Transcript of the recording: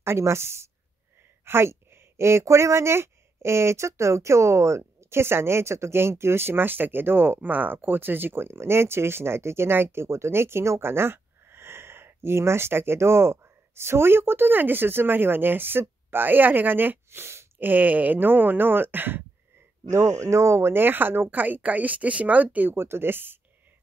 あります。はい。これはね、ちょっと今朝ね、ちょっと言及しましたけど、まあ、交通事故にもね、注意しないといけないっていうことね、昨日かな、言いましたけど、そういうことなんです。つまりはね、酸っぱいあれがね、脳をね、歯の開会してしまうっていうことです。